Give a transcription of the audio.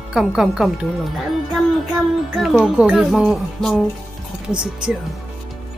Come, come, come tur lo. Come, come, come, come. Go, go hi hmang opposite chiah.